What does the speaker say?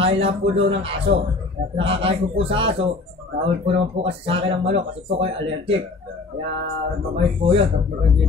Lang po doon ng aso. Kaya pinakakain ko po sa aso, bawal po naman po kasi sa akin ang manok kasi po kayo allergic. Kaya mabait po yun. Tapos.